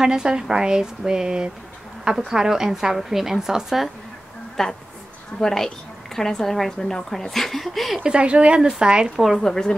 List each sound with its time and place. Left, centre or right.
0.0 s a woman's voice: centre
4.6 s a woman's voice: centre
8.0 s a woman's voice: right
9.4 s a woman's voice: centre